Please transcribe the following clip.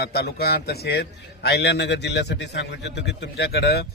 तालुका तसेच अहिल्यानगर जिल्ह्यासाठी सांगू इच्छितो की तुमच्याकडं.